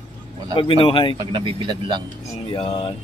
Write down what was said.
Wala. Pag binuhay. Pag nabibilad lang. Yan.